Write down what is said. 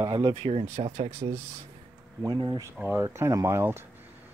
I live here in South Texas. Winters are kind of mild.